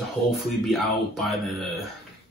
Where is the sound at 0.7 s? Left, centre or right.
Centre.